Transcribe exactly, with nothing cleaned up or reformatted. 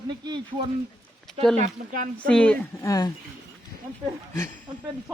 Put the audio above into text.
นิกกี้ชวนจะ ชวน จัดเหมือนกัน สี่เออ มันเป็นมันเป็น